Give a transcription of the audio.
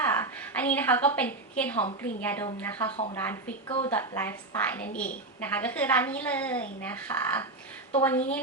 อันนี้นะคะก็เป็นเทียนหอมกลิ่นยาดมนะคะของร้าน fickle.lifestyle นั่นเองนะคะ ก็คือร้านนี้เลยนะคะ ตัวนี้นี่